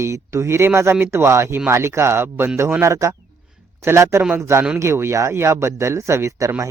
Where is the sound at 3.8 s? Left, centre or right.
Right.